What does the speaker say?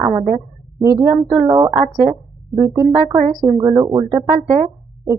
আমাদের medium to low আছে 2-3 বার করে শিমগুলো উল্টে পাল্টে।